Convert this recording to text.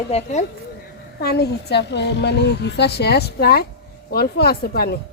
দেখেন পানি হিচা, মানে হিচা শেষ, প্রায় অল্প আছে পানি।